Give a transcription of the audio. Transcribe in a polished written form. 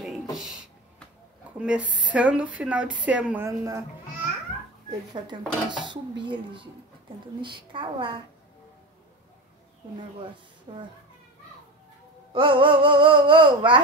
Gente, começando o final de semana. Ele tá tentando subir ali, gente. Tentando escalar o negócio. Ô, ô, ô, ô, ô, vai.